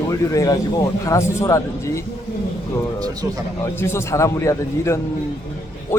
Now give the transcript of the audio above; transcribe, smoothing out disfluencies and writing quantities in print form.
원리로 해가지고 탄화수소라든지 질소산화물이라든지 이런.